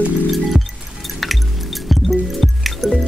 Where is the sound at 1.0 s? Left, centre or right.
Centre.